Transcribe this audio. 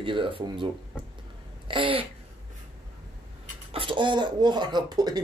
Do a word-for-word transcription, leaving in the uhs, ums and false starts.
Give it a thumbs up. Eh! After all that water I put in.